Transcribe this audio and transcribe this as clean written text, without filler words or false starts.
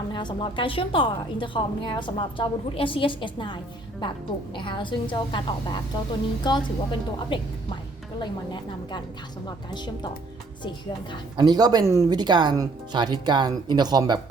นะคะสำหรับการเชื่อมต่ออินเตอร์คอมนะคะสำหรับเจ้า Bluetooth SCS S9 แบบกลุ่มนะคะซึ่งเจ้าการออกแบบเจ้าตัวนี้ก็ถือว่าเป็นตัวอัปเดตใหม่ก็เลยมาแนะนำกันค่ะสำหรับการเชื่อมต่อ 4 เครื่องค่ะ อันนี้ก็เป็นวิธีการสาธิตการอินเตอร์คอมแบบ